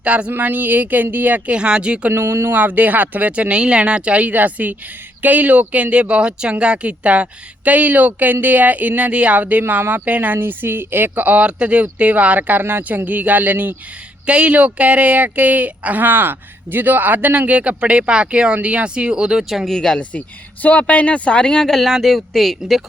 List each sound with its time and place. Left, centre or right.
0.0 s speech: right
0.3 s speech: right
1.5 s speech: right
2.1 s speech: right
2.5 s speech: right
11.4 s speech: right
14.3 s speech: right
19.6 s speech: centre
20.0 s speech: left
21.7 s speech: centre